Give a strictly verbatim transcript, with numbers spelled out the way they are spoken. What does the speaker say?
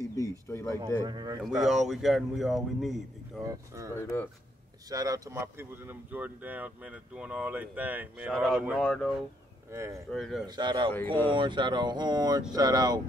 B, straight like that. And we all we got and we all we need, big dog. Straight up. Shout out to my peoples in them Jordan Downs, man, that's doing all their thing, man. Shout out Nardo. Yeah. Straight up. Shout out Corn, Straight up. Shout out Horn, shout out.